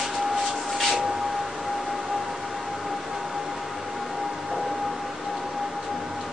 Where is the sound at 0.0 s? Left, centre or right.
Centre.